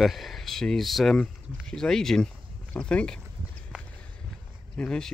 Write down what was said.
She's aging, I think. You know, she